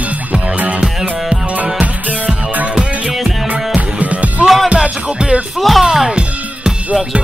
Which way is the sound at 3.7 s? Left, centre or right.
Right.